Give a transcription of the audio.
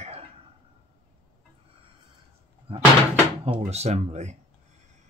That whole assembly.